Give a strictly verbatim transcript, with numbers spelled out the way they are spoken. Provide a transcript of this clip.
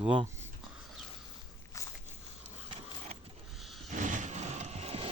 Два.